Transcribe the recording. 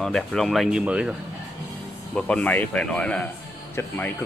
Nó đẹp long lanh như mới rồi. Một con máy phải nói là chất máy cực.